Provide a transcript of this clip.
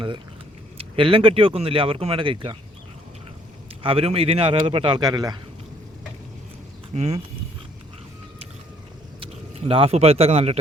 എല്ലാം കെട്ടി വെക്കുന്നില്ല, അവർക്കും വേണ്ട കഴിക്കുക. അവരും ഇതിന് അർഹതപ്പെട്ട ആൾക്കാരല്ല. ഡാഫ് പഴുത്തൊക്കെ നല്ല.